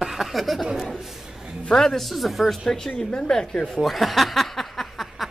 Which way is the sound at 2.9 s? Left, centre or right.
Left.